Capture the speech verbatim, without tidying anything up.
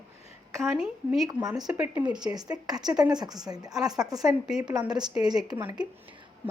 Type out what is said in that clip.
కానీ మీకు మనసు పెట్టి మీరు చేస్తే ఖచ్చితంగా సక్సెస్ అయింది. అలా సక్సెస్ అయిన పీపుల్ అందరూ స్టేజ్ ఎక్కి మనకి.